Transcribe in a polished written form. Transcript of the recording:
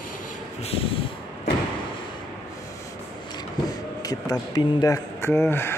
Kita pindah ke